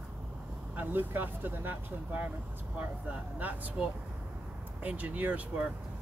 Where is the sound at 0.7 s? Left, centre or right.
Right.